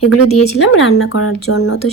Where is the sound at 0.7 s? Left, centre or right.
Left.